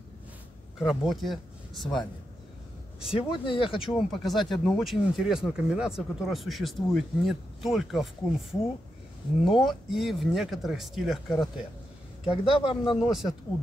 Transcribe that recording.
К работе с вами. Сегодня я хочу вам показать одну очень интересную комбинацию, которая существует не только в кунг-фу, но и в некоторых стилях карате. Когда вам наносят удар,